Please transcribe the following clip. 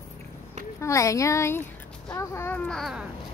Con lèo nhơi. Go home, Mom.